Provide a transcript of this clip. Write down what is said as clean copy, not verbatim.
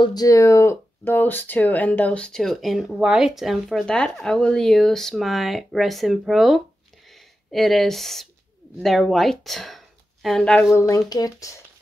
I'll do those two and those two in white, and for that I will use my ResinPro. It is their white, and I will link it.